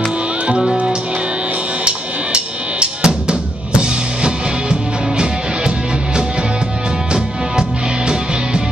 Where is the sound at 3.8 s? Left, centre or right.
Centre.